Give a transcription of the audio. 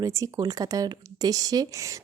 করেছি কলকাতার উদ্দেশ্যে।